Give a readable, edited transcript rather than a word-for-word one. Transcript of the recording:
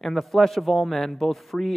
And the flesh of all men, both free